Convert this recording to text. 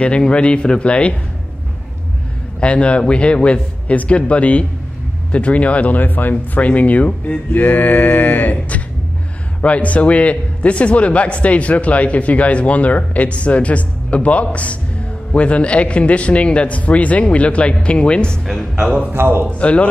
Getting ready for the play. And we're here with his good buddy, Pedrinho. I don't know if I'm framing you. Yeah. Right, so this is what a backstage look like, if you guys wonder. It's just a box with an air conditioning that's freezing. We look like penguins. And I love towels.